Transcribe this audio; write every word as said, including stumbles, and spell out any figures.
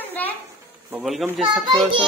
Bubble gum जैसा थोड़ा सा।